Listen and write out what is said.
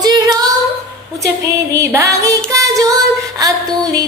রং মুছে ফেলি, ভাঙি কাজল আর তুলি।